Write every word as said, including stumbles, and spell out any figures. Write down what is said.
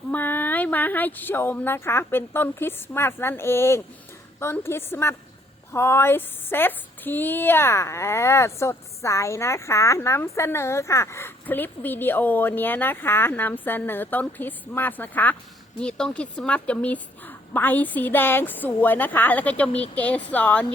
ไม้มาให้ชมนะคะ เป็นต้นคริสต์มาสนั่นเอง ต้นคริสต์มาสพอยเซสเทีย สดใสนะคะนำเสนอค่ะ คลิปวิดีโอเนี้ยนะคะนำเสนอต้นคริสต์มาสนะคะ นี่ต้นคริสต์มาสจะมี ใบสีแดงสวยนะคะ แล้วก็จะมีเกสร